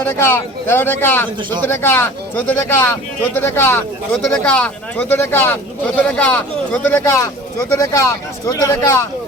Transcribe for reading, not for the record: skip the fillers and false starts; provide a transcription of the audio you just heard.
টাকা, 13 টাকা, 14 টাকা, 14 টাকা, 14 টাকা, 14 টাকা, 14 টাকা, 14 টাকা, 14 টাকা, 14 টাকা, 14 টাকা।